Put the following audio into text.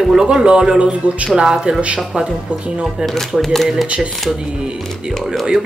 Quello con l'olio lo sgocciolate, lo sciacquate un pochino per togliere l'eccesso di olio. Io